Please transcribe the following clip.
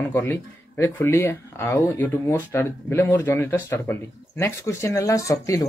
On କରଲି, ବେଲେ ଖୁଲଲି ଆଉ YouTube ମୋର୍ start, ବେଲେ ମୋର୍ ଜର୍ଣ୍ଣିଟା ଷ୍ଟାର୍ଟ କଲି। ନେକ୍ସଟ କ୍ୱେଶ୍ଚନ୍ ହେଲା ଶକ୍ତି।